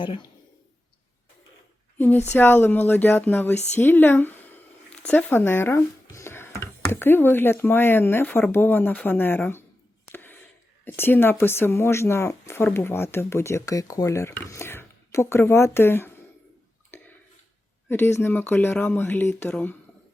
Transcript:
Ініціали молодят на весілля. Це фанера. Такий вигляд має нефарбована фанера. Ці написи можна фарбувати в будь-який колір, покривати різними кольорами глітеру.